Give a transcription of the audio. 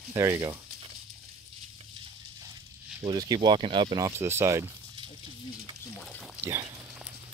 There you go. We'll just keep walking up and off to the side. I could use some more. Yeah.